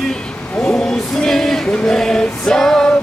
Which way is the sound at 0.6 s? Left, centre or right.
Centre.